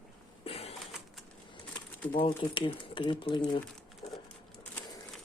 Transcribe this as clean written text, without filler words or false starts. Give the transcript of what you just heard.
Болтики кріплення.